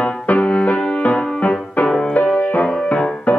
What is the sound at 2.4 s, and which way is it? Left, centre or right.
Music, left.